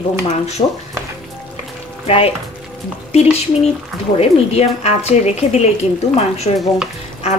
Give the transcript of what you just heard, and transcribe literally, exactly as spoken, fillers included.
এবং মাংস প্রায় তিরিশ মিনিট ধরে মিডিয়াম আঁচে রেখে দিলেই কিন্তু মাংস এবং আলু।